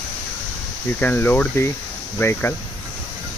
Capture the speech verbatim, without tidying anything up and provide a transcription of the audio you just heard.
You can load the vehicle.